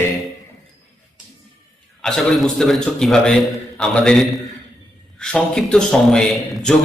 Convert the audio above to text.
আশা করি বুঝতে পেরেছো কিভাবে আমাদের সংক্ষিপ্ত সময়ে যোগ।